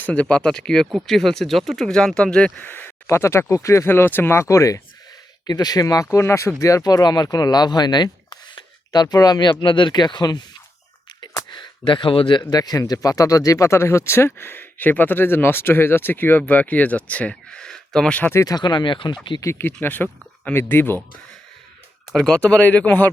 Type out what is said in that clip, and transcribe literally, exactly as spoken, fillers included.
যে পাতাটা কীভাবে কুকড়িয়ে ফেলছে। যতটুকু জানতাম যে পাতাটা কুকড়িয়ে ফেলা হচ্ছে মাকড়ে, কিন্তু সেই মাকড় নাশক দেওয়ার পরও আমার কোনো লাভ হয় নাই। তারপর আমি আপনাদেরকে এখন দেখাবো যে দেখেন যে পাতাটা, যে পাতাটা হচ্ছে সেই পাতাটা যে নষ্ট হয়ে যাচ্ছে, কীভাবে বাঁকিয়ে যাচ্ছে। তো আমার সাথেই থাকুন, আমি এখন কি কি কীটনাশক আমি দিব। আর গতবার এরকম হওয়ার।